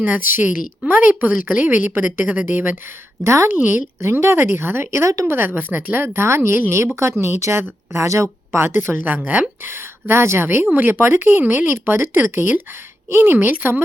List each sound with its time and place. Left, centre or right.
0.0 s a woman's voice: right
3.2 s speech: right
5.2 s a woman's voice: right
7.2 s speech: right
8.6 s a woman's voice: right
9.6 s a woman's voice: right